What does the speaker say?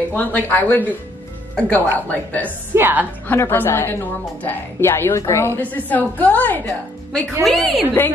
One, like I would go out like this. Yeah, 100%. On like a normal day. Yeah, you look great. Oh, this is so good. My queen. Thank